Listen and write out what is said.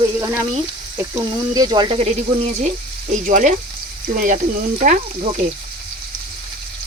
এখানে আমি একটু নুন দিয়ে জলটাকে রেডি করে নিয়েছি। এই জলে চুবে যাতে নুনটা ঢোকে।